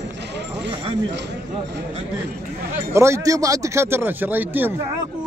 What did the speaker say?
راه يديهم عندك هذا الراجل، راه يديهم.